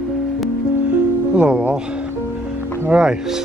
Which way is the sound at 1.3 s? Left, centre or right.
Centre.